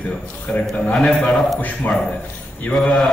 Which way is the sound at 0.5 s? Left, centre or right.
Left.